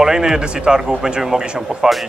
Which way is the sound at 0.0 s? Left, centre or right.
Centre.